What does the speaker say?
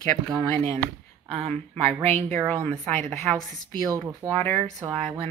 Kept going, and my rain barrel on the side of the house is filled with water, so I went